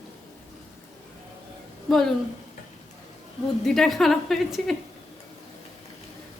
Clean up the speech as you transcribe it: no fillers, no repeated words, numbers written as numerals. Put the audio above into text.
বলুন, বুদ্ধিটা খারাপ হয়েছে।